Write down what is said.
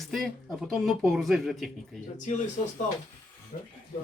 А потім, ну, погрузити вже техніка є. Це цілий состав.